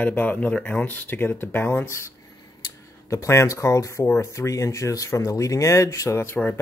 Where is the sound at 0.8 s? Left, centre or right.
Left.